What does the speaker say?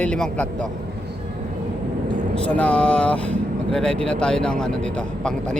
Limang plat to. So na magre-ready na tayo ng ano dito, pangtanim.